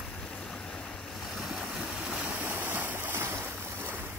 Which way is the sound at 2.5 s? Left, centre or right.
Right.